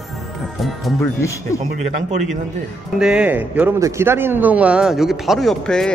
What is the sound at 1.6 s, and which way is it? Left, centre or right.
Speech, right.